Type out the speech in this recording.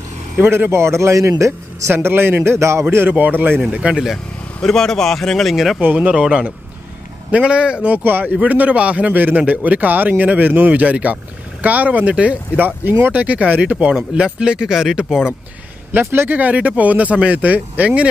ഇവിടെ ഒരു border line ഉണ്ട്, സെൻറ്റർ ലൈൻ ഉണ്ട്, ദാ അവിടെ ഒരു ബോർഡർ ലൈൻ ഉണ്ട്. കണ്ടില്ലേ? ഒരുപാട് വാഹനങ്ങൾ ഇങ്ങനെ പോകുന്ന റോഡാണ്. നിങ്ങൾ നോക്കുക, ഇവിടുന്ന് ഒരു വാഹനം വരുന്നുണ്ട്, ഒരു കാർ ഇങ്ങനെ വരുന്നു എന്ന് വിചാരിക്കാം. കാർ വന്നിട്ട് ഇതാ ഇങ്ങോട്ടേക്ക് കയറിയിട്ട് പോകണം, ലെഫ്റ്റിലേക്ക് കയറിയിട്ട് പോകണം. ലെഫ്റ്റിലേക്ക് കയറിയിട്ട് പോകുന്ന സമയത്ത് എങ്ങനെ